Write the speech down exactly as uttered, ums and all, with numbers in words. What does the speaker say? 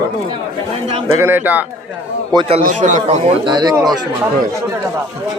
দেখেন এটা পঁয়তাল্লিশশো টাকা মন। ডাইরেক্ট রস মারা। হ্যাঁ।